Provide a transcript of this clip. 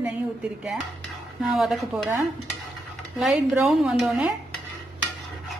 நெய் ஊற்றிருக்கேன். நான் வதக்க போகிறேன். லைட் ப்ரௌன் வந்தோடனே.